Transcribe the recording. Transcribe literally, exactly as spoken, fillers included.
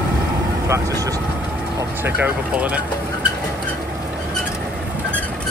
Tractor's just on tick over pulling it.